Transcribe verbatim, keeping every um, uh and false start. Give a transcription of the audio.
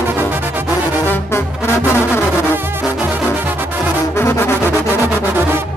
(no speech)